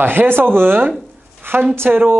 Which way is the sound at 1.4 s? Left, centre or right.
Right.